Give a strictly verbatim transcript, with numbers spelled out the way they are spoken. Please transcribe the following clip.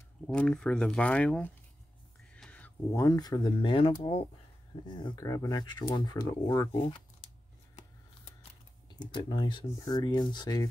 One for the Vial. One for the Mana Vault. Yeah, I'll grab an extra one for the Oracle. Keep it nice and pretty and safe.